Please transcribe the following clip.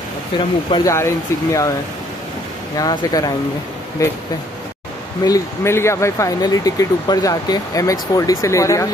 और फिर हम ऊपर जा रहे हैं इंसिग्निया में, यहाँ से कराएंगे, देखते हैं। मिल गया भाई फाइनली टिकट, ऊपर जाके MX4D से ले लिया।